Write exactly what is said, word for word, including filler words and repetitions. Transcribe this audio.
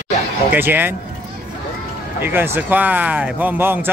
给钱，一个人十块，碰碰车。